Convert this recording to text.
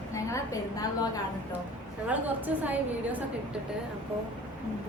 ഞങ്ങളെ പെരുന്നാൾ വ്ലോഗാണ് കേട്ടോ. ഞങ്ങൾ കുറച്ച് ദിവസമായി വീഡിയോസൊക്കെ ഇട്ടിട്ട്, അപ്പോൾ.